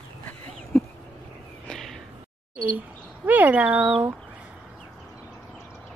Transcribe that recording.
Hey, Willow.